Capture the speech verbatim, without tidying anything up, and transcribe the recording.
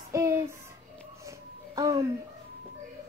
Is um.